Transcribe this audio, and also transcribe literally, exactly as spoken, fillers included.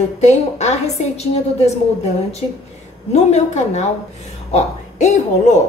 Eu tenho a receitinha do desmoldante no meu canal. Ó, enrolou?